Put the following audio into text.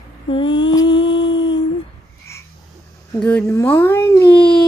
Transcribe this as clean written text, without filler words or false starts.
Good morning!